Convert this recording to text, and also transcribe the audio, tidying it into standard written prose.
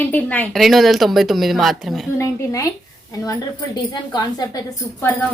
99. 299 మాత్రమే. 299 and wonderful design concept అయితే super గా.